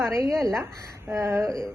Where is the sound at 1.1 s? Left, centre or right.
Right.